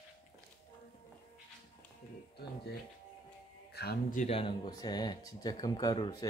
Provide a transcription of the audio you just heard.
그리고 또 이제 감지라는 곳에 진짜 금가루를.